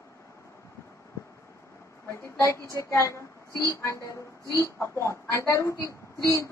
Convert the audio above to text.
Multiply कीजिए, क्या आएगा? 3 under root 3 upon under root 3 into.